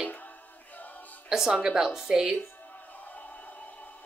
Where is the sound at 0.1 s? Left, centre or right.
Left.